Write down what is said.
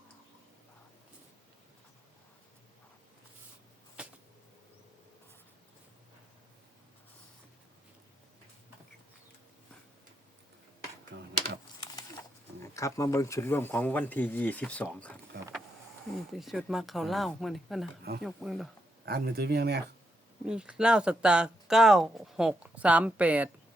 เอานะครับ ครับ มาเบิ่งชุดรวมของวันที่ 22 ครับ ครับ มีแต่ชุดมักเข้าลาวมื้อนี้เพิ่นน่ะ เอา ยกเบิ่งดู อ่านเป็นตัวเมียงเนี่ย มีลาวสตาร์ 9638